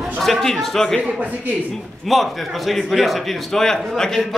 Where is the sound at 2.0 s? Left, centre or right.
Centre.